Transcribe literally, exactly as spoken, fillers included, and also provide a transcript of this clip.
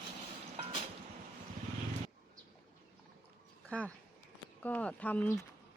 ค่ะ ก็ทำ